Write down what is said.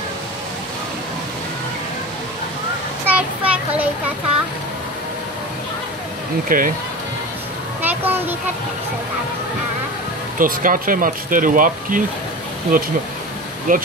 Tak, twoja kolej, tata. Okej. Na jaką literkę się zaczyna? To skacze, ma cztery łapki. Zaczyna.